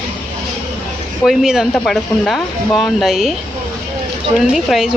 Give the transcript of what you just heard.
పొయ్యి మీద అంతా పడకుండా బాగుండాయి. చూడండి, ప్రైస్.